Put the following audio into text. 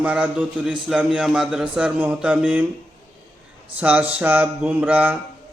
মারা দতুর ইসলামিয়া মাদ্রাসার মোহতামিম সাদ সাহেব গুমরা।